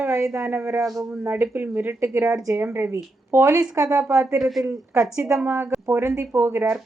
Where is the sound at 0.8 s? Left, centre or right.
Right.